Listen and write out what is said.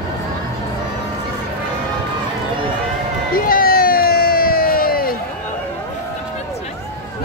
Yay!